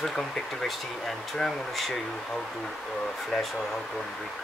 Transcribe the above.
Welcome to TechTube HD, and today I'm going to show you how to flash or how to unbrick.